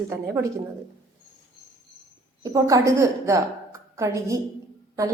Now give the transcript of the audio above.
തന്നെ പൊടിക്കുന്നത്. ഇപ്പോൾ കടുക് ഇതാ കഴുകി നല്ല.